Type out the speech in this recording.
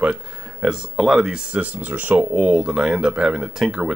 But as a lot of these systems are so old and I end up having to tinker with